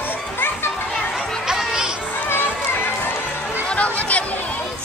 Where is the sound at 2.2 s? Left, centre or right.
Left.